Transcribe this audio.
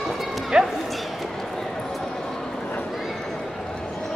Yes.